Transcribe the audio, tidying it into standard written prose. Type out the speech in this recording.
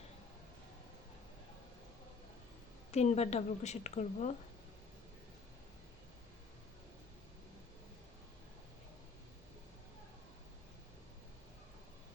তিনবার double crochet করব।